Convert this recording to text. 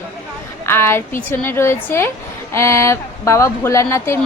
আর পিছনে রয়েছে বাবা ভোলানাথের।